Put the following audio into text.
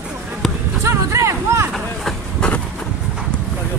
Sono tre, guarda!